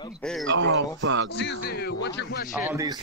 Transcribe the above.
There we go. Oh fuck. Zuzu, what's your question? All these.